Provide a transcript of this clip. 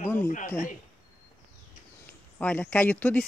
Bonita. Olha, caiu tudo em